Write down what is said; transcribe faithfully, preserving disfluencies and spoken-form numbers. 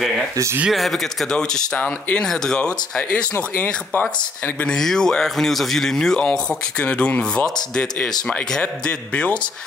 Dus hier heb ik het cadeautje staan in het rood. Hij is nog ingepakt. En ik ben heel erg benieuwd of jullie nu al een gokje kunnen doen wat dit is. Maar ik heb dit beeld.